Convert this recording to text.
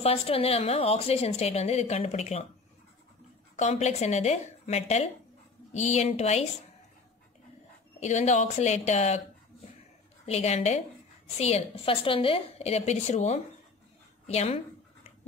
First வந்து நம்ம oxidation state வந்து இது கண்டுபிடிக்கலாம். காம்ப்ளெக்ஸ் என்னது? Metal, EN twice, இது வந்து ஆக்சலேட் லிகாண்டு, Cl. First வந்து இதை பிரிச்சிருவோம். எம்.